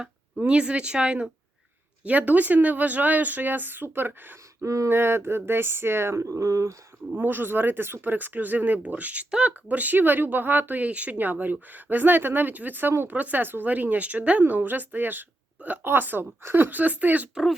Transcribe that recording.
Ні, звичайно. Я досі не вважаю, що я супер десь можу зварити суперексклюзивний борщ. Так, борщі варю багато, я їх щодня варю. Ви знаєте, навіть від самого процесу варіння щоденного вже стаєш асом, вже стаєш.